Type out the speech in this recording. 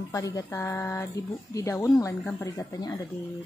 Variegata di daun, melainkan variegatanya ada di